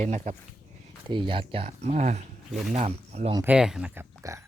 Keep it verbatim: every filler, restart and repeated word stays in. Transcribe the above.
นะครับ ที่อยากจะมาเล่นน้ำลองแพนะครับก็